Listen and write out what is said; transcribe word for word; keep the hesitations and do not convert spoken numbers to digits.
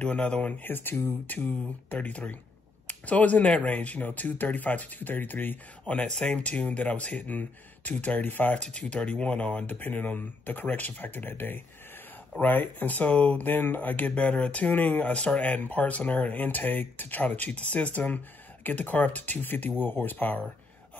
Do another one, hits two, two thirty-three. So I was in that range, you know, two thirty-five to two thirty-three on that same tune that I was hitting two thirty-five to two thirty-one on, depending on the correction factor that day, right? And so then I get better at tuning. I start adding parts on there and intake to try to cheat the system. I get the car up to two fifty wheel horsepower.